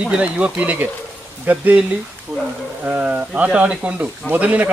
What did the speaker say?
ಈಗಿನ ಯುವ ಪೀಳಿಗೆ ಗದ್ದೆಯಲ್ಲಿ ಆಟ ಆಡಿಕೊಂಡು ಮೊದಲಿನ.